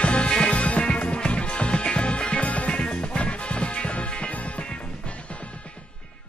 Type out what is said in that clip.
(no speech)